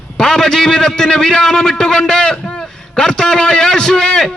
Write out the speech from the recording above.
പാപജീവിതത്തിന് വിരാമമിട്ടുകൊണ്ട് കർത്താവായ യേശുവേ,